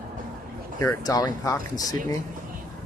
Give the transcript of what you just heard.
Here at Darling Park in Sydney.